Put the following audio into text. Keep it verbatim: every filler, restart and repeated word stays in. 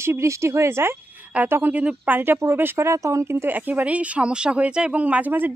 বৃষ্টি হয়ে যায় তখন কিন্তু পানিটা প্রবেশ করে, আর তখন কিন্তু একেবারেই সমস্যা হয়ে যায় এবং মাঝে মাঝে।